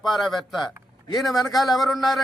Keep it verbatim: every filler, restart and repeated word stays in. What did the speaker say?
వ్యాపారవేత్త. ఈయన వెనకాల ఎవరున్నారు?